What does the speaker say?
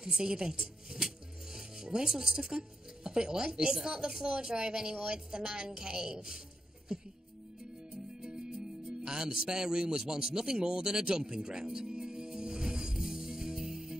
Can see your bed. Where's all the stuff gone? I put it away. It's not the floor drive anymore, it's the man cave. And the spare room was once nothing more than a dumping ground.